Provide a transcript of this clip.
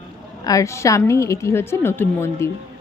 আর সামনেই এটি হচ্ছে নতুন মন্দির।